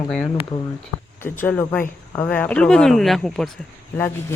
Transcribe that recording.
કાંઈ અનુભવ નથી. તો ચલો ભાઈ, હવે આપણો આટલું બધું વારો નાખવું પડશે. લાગી.